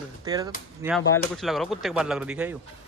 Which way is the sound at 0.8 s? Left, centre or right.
Centre.